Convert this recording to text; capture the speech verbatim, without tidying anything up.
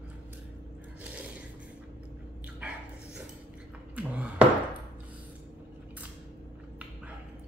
와.